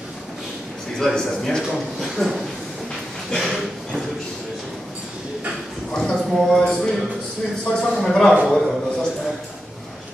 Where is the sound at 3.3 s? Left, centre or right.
Centre.